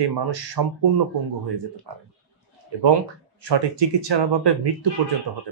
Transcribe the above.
মানুষ সম্পূর্ণ পঙ্গু হয়ে যেতে পারে এবং সঠিক চিকিৎসার অভাবে মৃত্যু পর্যন্ত হতে।